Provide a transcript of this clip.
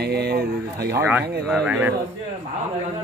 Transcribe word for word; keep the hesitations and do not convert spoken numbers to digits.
Thì hỏi rồi, mời bạn nè.